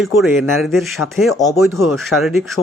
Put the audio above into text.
করে নারীদের সাথে অবৈধ শারীরিক।